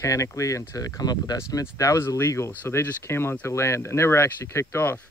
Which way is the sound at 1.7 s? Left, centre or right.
Left.